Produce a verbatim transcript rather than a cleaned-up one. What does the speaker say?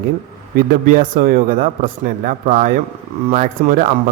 വിദ്യാഭ്യാസ യോഗ്യത പ്രശ്നമില്ല. പ്രായം മാക്സിമം ഒരു അമ്പത്.